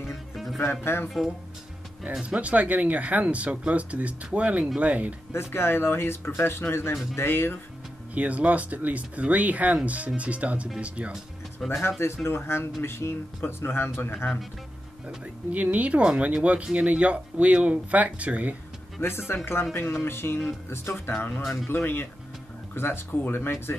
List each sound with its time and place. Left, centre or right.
0.1 s music: centre
0.6 s speech: left
1.0 s speech: centre
2.2 s speech: right
5.3 s speech: left
8.1 s speech: right
11.6 s speech: centre
12.0 s speech: left
15.5 s speech: right
18.9 s speech: left
21.4 s speech: centre
21.6 s speech: left